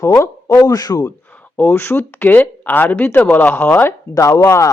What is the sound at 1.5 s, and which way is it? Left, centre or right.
Speech, left.